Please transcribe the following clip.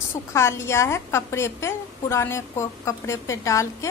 सुखा लिया है कपड़े पे, पुराने को कपड़े पे डाल के।